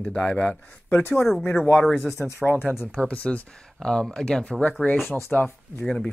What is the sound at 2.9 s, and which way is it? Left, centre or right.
Speech, left.